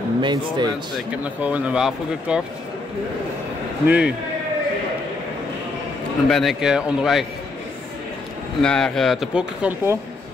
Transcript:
Mainstage. Zo mensen, ik heb nog gewoon een wafel gekocht. Nu ben ik onderweg naar de Pokécompo.